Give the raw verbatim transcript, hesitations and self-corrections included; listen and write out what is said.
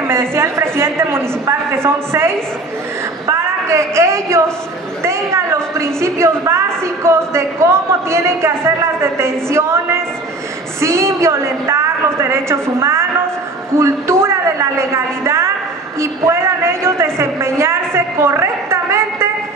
Me decía el presidente municipal que son seis, para que ellos tengan los principios básicos de cómo tienen que hacer las detenciones sin violentar los derechos humanos, cultura de la legalidad, y puedan ellos desempeñarse correctamente.